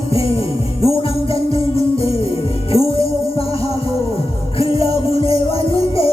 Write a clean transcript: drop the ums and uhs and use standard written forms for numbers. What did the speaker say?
요 남자 누군데 교회 오빠하고 클럽을 왔는데.